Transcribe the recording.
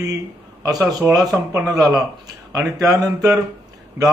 असा सोहळा संपन्न झाला आणि त्यानंतर.